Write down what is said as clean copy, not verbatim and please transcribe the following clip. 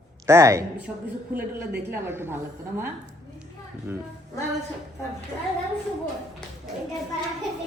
তাই? সবকিছু খুলে টুলে দেখলে আবার একটু ভালো লাগতো না মা?